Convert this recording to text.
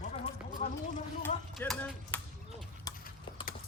7-1.